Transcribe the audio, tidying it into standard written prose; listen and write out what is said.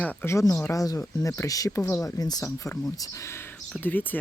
Я жодного разу не прищіпувала, він сам формується. Подивіться,